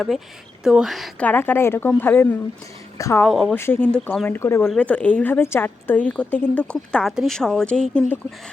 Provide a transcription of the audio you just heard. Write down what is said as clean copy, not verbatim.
তো কারা কারা এরকমভাবে খাও অবশ্যই কিন্তু কমেন্ট করে বলবে। তো এইভাবে চাট তৈরি করতে কিন্তু খুব তাড়াতাড়ি সহজেই কিন্তু।